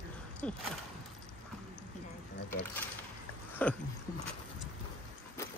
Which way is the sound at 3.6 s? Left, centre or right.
Centre.